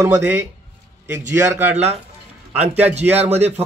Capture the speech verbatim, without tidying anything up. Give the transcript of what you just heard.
मध्ये एक जी आर काढला आणि त्या जी आरमध्ये फक्त.